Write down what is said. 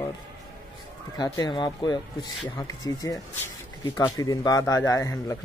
और दिखाते हैं हम आपको कुछ यहाँ की चीज़ें, क्योंकि काफ़ी दिन बाद आज आए हैं हम लखनऊ।